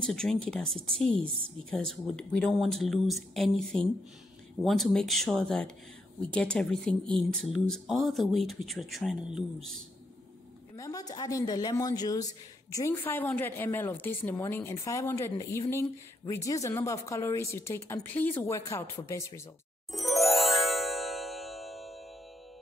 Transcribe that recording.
To drink it as it is because we don't want to lose anything. We want to make sure that we get everything in to lose all the weight which we're trying to lose. Remember to add in the lemon juice. Drink 500 ml of this in the morning and 500 in the evening. Reduce the number of calories you take and please work out for best results.